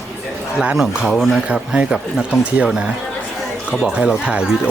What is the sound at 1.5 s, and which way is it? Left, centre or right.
Speech, centre.